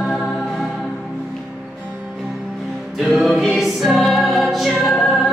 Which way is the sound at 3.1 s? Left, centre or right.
Centre.